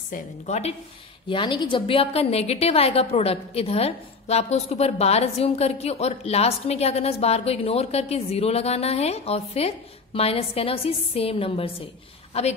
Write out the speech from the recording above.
7। Got it? यानी कि जब भी आपका नेगेटिव आएगा प्रोडक्ट इधर, तो आपको उसके ऊपर बार अज्यूम करके और लास्ट में क्या करना है, इस बार को इग्नोर करके जीरो लगाना है और फिर माइनस करना उसी सेम नंबर से। अब एक